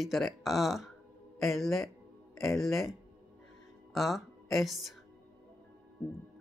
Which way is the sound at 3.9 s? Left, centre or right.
Centre.